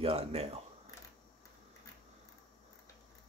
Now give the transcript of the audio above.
Got now.